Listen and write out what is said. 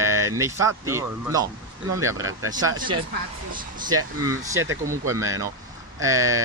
Nei fatti no, non li avrete. Siete comunque meno.